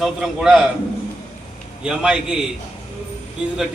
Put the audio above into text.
సంవత్సరం కూడా ఈ అమ్మాయికి ఫీజు కట్టి.